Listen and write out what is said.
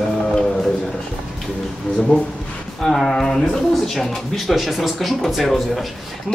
Розіграш. Ти не забув? Не забув, звичайно. Більш того, зараз розкажу про цей розіграш.